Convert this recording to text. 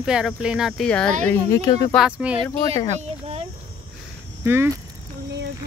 Aeroplane आती जा रही है क्योंकि पास में एयरपोर्ट है।